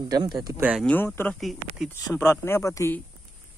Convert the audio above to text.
Rendem dadi banyu terus disemprotne apa di?